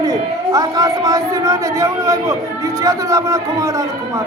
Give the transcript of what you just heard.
ఆకాశం ఆస్తున్న దేవుని వైపు నీ చేతులు కుమారుడు కుమారు.